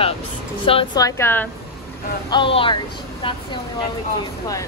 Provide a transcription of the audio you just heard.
Cubs. So it's like a large. That's the only one we do. But.